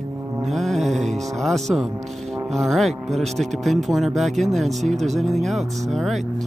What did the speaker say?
Nice, awesome. All right, better stick the pinpointer back in there and see if there's anything else. All right.